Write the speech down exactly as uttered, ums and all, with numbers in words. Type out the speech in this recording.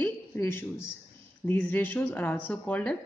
Ratios. These ratios are also called as.